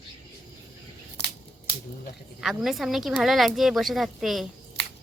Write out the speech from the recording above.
আগুনের সামনে কি ভালো লাগছে বসে থাকতে।